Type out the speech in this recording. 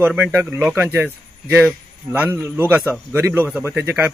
गव्हर्मेंटाक लोकांचे जे ल्हान लोक आसा, गरीब लोक आसा पळय, तेजे कांय.